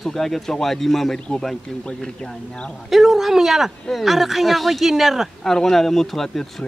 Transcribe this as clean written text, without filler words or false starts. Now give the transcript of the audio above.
Ka ke tswa go adima madi ko bankeng kwa, ke re ke a nyala. E le gore wa monyala? A re kgang ya go ke nnerra. A re go na le motho ga.